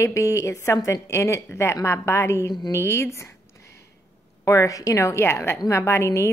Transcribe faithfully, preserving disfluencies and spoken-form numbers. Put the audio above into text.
Maybe it's something in it that my body needs, or, you know, yeah, that my body needs.